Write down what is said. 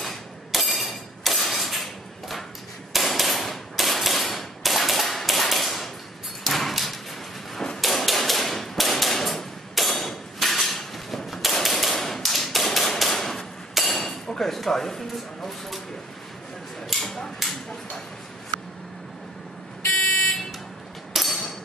Okay, so your fingers are not so here.